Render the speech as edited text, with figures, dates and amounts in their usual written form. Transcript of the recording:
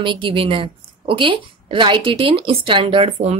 हमें given है। Okay, write it in standard form.